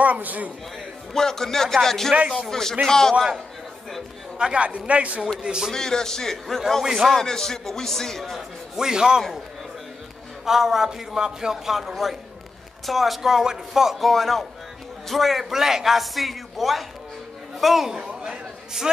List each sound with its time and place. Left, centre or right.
0.0 s a man's voice: right
1.1 s a man's voice: centre
4.4 s a man's voice: right
5.4 s a man's voice: right
5.7 s a man's voice: centre
6.8 s a man's voice: centre
7.2 s a man's voice: centre
8.7 s a man's voice: centre
10.4 s a man's voice: centre
17.9 s a sound: centre